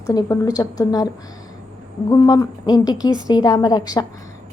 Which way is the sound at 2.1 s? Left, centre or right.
Centre.